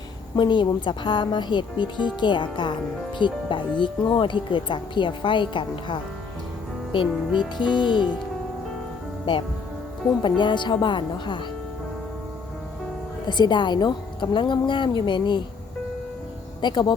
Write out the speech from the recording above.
มื้อนี้บุ๋มจะพามาเฮ็ดวิธีแก้อาการพริกใบหยิกงอที่เกิดจากเพลี้ยไฟกันค่ะ เป็นวิธีแบบภูมิปัญญาชาวบ้านเนาะค่ะ แต่เสียดายเนาะกำลังงามๆอยู่แหมนี่ แต่ก็บ่